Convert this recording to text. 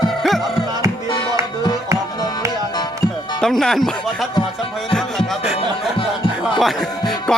ตำนานบินบอระบือออกนมหรือยัง ตำนาน ว่าถ้าออกสัมเพนนั่นแหละครับ ก่อนก่อ